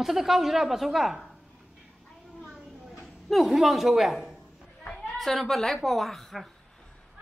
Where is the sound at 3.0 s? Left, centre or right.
Centre.